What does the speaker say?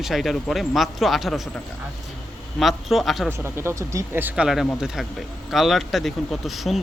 শাড়িটার উপরে মাত্র 1800 টাকা, মাত্র 1800 টাকা। এটা হচ্ছে ডিপ অ্যাশ কালারের মধ্যে থাকবে। কালারটা দেখুন কত সুন্দর।